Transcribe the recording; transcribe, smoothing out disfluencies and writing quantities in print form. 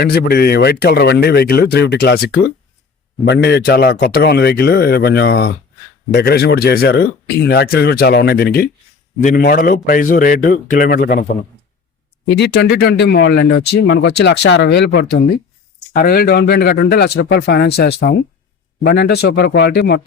Friends, ఇప్పుడు ఇది white colour బండి, వెహికల్ 350 క్లాసిక్ బండి. చాలా కొత్తగా ఉంది వెహికల్. ఇది కొంచెం డెకరేషన్ కూడా చేశారు. యాక్సెసరీస్ కూడా చాలా ఉన్నాయి దీనికి. దీని model, price, rate, కిలోమీటర్లు కనుక్కున్నాం. ఇది 2020 మోడల్ అండి. వచ్చి మనకు వచ్చి 1,60,000 పడుతుంది. 60,000 డౌన్ పేమెంట్ కట్టుంటే ₹1,00,000 ఫైనాన్స్ చేస్తాము. బండి అంటే సూపర్ క్వాలిటీ మొత్తం.